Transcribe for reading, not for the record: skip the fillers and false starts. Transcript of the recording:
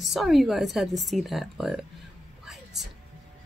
Sorry you guys had to see that, but what?